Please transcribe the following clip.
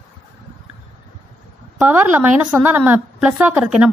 பவரில் மைனஸ் வந்தால் நம்ம ப்ளஸ் ஆக்கிறதுக்கு என்ன?